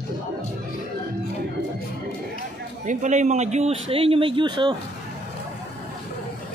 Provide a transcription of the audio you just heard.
Ayun pala yung mga juice. Ayun yung may juice oh.